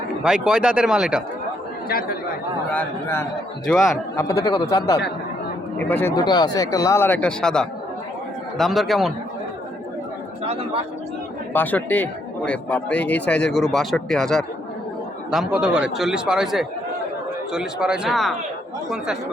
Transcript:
ভাই, কয় দাঁতের মাল এটা? জোয়ান। আপনাদেরটা কত? চার দাঁত। এ পাশে দুটো আছে, একটা লাল আর একটা সাদা। দাম দর কেমন? 62। ওরে বাপরে, এই সাইজের গরু 62,000। দাম কত করে? 40 পার হয়েছে? 40 পার হয়েছে? 50।